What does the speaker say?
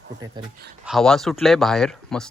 कुठेतरी हवा सुटले बाहेर मस्त.